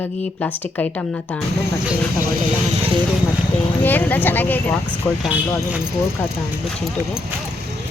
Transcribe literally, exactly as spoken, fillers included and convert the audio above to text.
ಹಾಗಾಗಿ ಪ್ಲಾಸ್ಟಿಕ್ ಐಟಮ್ನ ತಗೊಂಡ್ಲು, ಬಟ್ಟೆ ಏನು ತಗೊಳ್ಳಿಲ್ಲ. ಒಂದು ಚೇರು ಮತ್ತು ಏನಿಲ್ಲ, ಚೆನ್ನಾಗೇ ಇದೆ. ಬಾಕ್ಸ್ಗಳು ತಗೊಂಡ್ಲು. ಹಾಗೆ ಒಂದು ಗೋಲ್ಕ ತಗೊಂಡ್ಲು ಚಿಂಟುಗೆ.